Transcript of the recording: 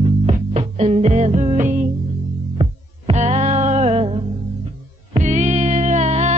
And every hour of fear.